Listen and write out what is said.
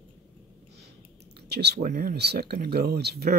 Just went in a second ago. It's very